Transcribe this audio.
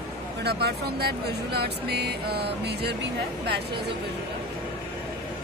But apart from that visual arts में major भी है, bachelors of visual arts.